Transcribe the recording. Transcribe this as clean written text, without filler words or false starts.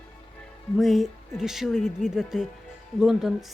Ми вирішили відвідати Лондон.